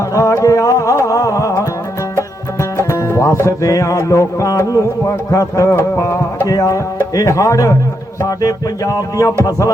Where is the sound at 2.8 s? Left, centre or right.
Left.